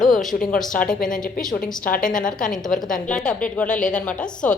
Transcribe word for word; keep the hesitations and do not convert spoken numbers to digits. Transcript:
Shooting కూడా start అయిపోయిందని చెప్పి షూటింగ్ స్టార్ట్ అయిందన్నారు. కానీ ఇంతవరకు దానికి ఎలాంటి అప్డేట్ కూడా లేదనమాట. సో.